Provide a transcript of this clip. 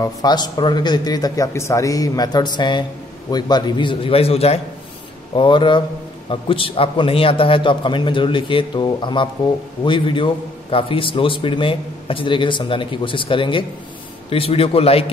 Fast forward करके देखते रहिए ताकि आपकी सारी मेथड्स हैं वो एक बार रिवाइज हो जाए। और कुछ आपको नहीं आता है तो आप कमेंट में ज़रूर लिखिए, तो हम आपको वही वीडियो काफ़ी स्लो स्पीड में अच्छी तरीके से समझाने की कोशिश करेंगे। तो इस वीडियो को लाइक।